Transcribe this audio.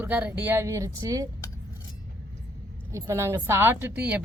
ஊறுகாய் ரெடியாகிருச்சு. இப்போ நாங்கள் சாப்பிட்டுட்டு.